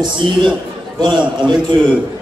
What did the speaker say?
Voilà, avec.